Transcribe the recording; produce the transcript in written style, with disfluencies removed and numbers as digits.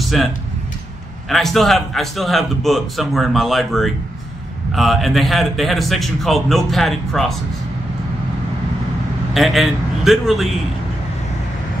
And I still have the book somewhere in my library. And they had a section called No Padded Crosses. And literally,